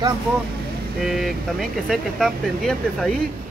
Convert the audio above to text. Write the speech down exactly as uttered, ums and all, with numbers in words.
Campo, eh, también que sé que están pendientes ahí.